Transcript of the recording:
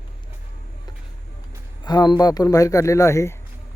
हा आंबा आपण बाहेर काढलेला आहे.